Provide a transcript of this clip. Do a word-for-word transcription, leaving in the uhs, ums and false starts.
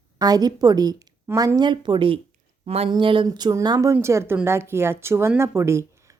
അരിപ്പൊടി, മഞ്ഞൾപ്പൊടി, മഞ്ഞളും ചുണ്ണാമ്പും ചേർത്തുണ്ടാക്കിയ ചുവന്ന പൊടി.